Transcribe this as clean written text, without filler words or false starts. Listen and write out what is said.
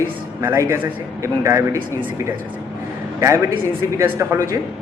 Mellitus আছে এবং diabetes insipidus আছে। ডায়াবেটিস ইনসিপিডাসটা হলো যে